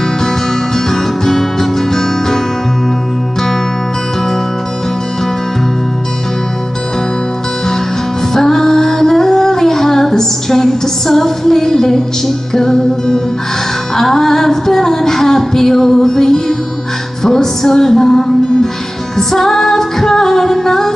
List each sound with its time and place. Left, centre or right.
0.7 s music: centre
8.3 s music: centre
12.5 s female singing: centre
17.2 s music: centre
19.1 s female singing: centre